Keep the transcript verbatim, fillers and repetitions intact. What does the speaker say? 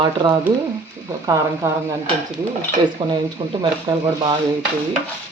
రాదు, కారం కారంగా అనిపించదు. ఉప్పు వేసుకొని వేయించుకుంటే మిరపకాయలు కూడా బాగా వేగుతాయి.